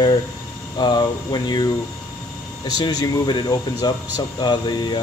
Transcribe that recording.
As soon as you move it, it opens up the